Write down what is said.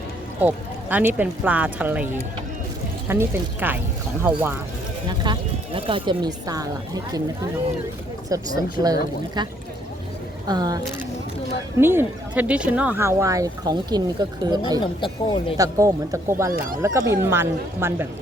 อบ อันนี้เป็นปลาทะเล อันนี้เป็นไก่ของฮาวายนะคะ แล้วก็จะมีสลัดให้กินนะพี่น้อง สดๆเลยนะคะนี่ traditional ฮาวายของกินก็คือไอ้ ขนมตะโก้เลย ตะโก้เหมือนตะโก้บ้านเรา แล้วก็มีมันมันแบบ